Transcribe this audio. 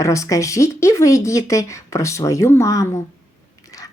Розкажіть і ви, діти, про свою маму.